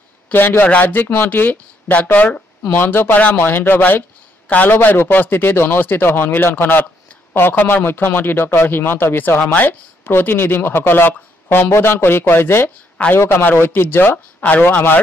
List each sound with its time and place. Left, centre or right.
0.3 s a man's voice: left
9.4 s speech: centre
9.7 s a man's voice: left